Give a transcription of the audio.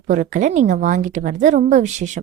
பொருட்களை நீங்கள் வாங்கிட்டு வர்றது ரொம்ப விசேஷம்.